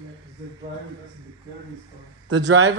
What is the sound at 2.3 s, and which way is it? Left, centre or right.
Speech, right.